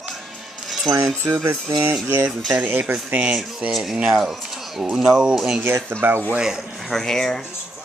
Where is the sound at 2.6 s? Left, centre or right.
Right.